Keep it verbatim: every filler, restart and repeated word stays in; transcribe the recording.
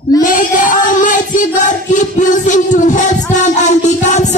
May the Almighty God keep using to help stand and become.